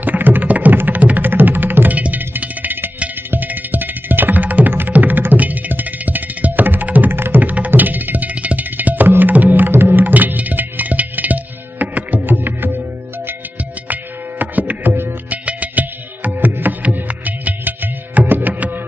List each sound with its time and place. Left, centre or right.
0.0 s music: right
7.4 s music: right
9.7 s music: right
14.4 s music: right